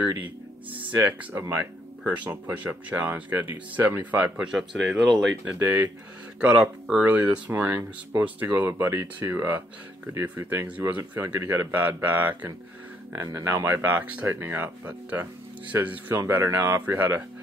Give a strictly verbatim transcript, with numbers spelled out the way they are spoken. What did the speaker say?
thirty-six of my personal push-up challenge. Gotta do seventy-five push-ups today. A little late in the day. Got up early this morning. Was supposed to go with a buddy to uh, go do a few things. He wasn't feeling good. He had a bad back, and, and now my back's tightening up. But uh, he says he's feeling better now after he had a